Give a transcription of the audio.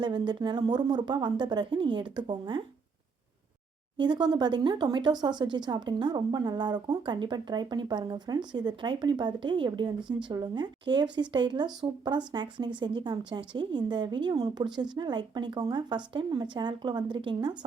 நல்லா வெந்துட்டு நல்லா மொறுமொறுப்பாக வந்த பிறகு நீங்கள் எடுத்துக்கோங்க. இதுக்கு வந்து பார்த்திங்கன்னா டொமேட்டோ சாஸ் வச்சு சாப்பிட்டிங்கன்னா ரொம்ப நல்லாயிருக்கும். கண்டிப்பாக ட்ரை பண்ணி பாருங்கள் ஃப்ரெண்ட்ஸ். இதை ட்ரை பண்ணி பார்த்துட்டு எப்படி வந்துச்சுன்னு சொல்லுங்கள். KFC ஸ்டைலில் சூப்பராக ஸ்நாக்ஸ் இன்றைக்கி செஞ்சு காமிச்சாச்சு. இந்த வீடியோ உங்களுக்கு பிடிச்சிருந்துச்சுன்னா லைக் பண்ணிக்கோங்க. ஃபஸ்ட் டைம் நம்ம சேனலுக்குள்ளே வந்திருக்கீங்கன்னா